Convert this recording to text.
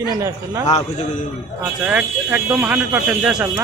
কিনে নিয়ে আসছেন না? হ্যাঁ, খুঁজে খুঁজে। আচ্ছা, একদম 100% দেশাল না?